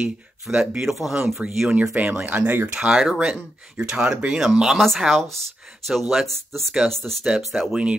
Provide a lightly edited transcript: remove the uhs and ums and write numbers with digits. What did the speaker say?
For that beautiful home for you and your family. I know you're tired of renting. You're tired of being a mama's house. So let's discuss the steps that we need.